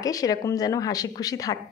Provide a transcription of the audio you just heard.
সেরকম যেন হাসি খুশি থাকতে।